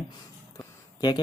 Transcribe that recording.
तो क्या क्या।